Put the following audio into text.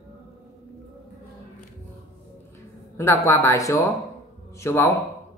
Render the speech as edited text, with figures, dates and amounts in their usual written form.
Chúng ta qua bài số 4.